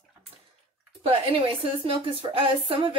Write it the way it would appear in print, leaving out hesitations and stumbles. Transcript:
But anyway, so this milk is for us. Some of